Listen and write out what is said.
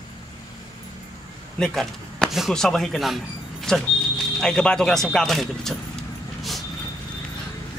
नहीं कानू, देखू सब अहीँके नाम है। चलू एहिके बाद ओकरा सबके आबऽ नहि देबै। चलू।